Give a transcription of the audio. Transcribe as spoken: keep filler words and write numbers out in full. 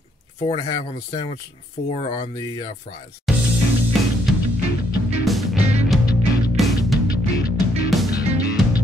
Four and a half on the sandwich, four on the uh, fries.